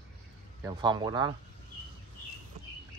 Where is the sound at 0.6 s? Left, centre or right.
Centre.